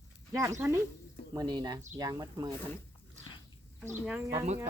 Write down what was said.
ย่างเท่านี้ มื้อนี้นะ ย่างหมดมื้อเท่านี้ ยัง ปลาหมึก